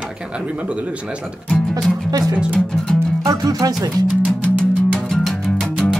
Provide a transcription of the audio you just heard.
I remember the lyrics in Icelandic. I think so. I'll do translation.